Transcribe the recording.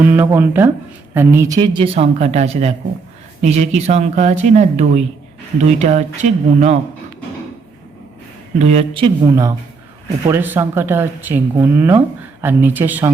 গুণ্য কোনটা না নিচের যে সংখ্যাটা আছে, দেখো নিচের কি সংখ্যা আছে না 2, দুইটা হচ্ছে গুণক, 2 হচ্ছে গুণক, উপরের সংখ্যাটা হচ্ছে গুণ্য আর নিচের সংখ্যা।